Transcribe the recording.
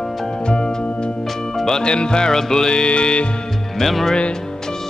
But invariably, memories.